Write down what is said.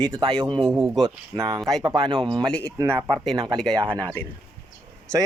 Dito tayo humuhugot ng kahit papano maliit na parte ng kaligayahan natin. So